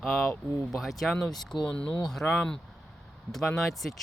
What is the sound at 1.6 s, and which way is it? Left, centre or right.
Speech, centre.